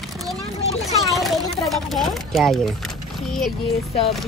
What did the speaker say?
ये ना अच्छा आयुर्वेदिक प्रोडक्ट है। क्या है ये? ये सब।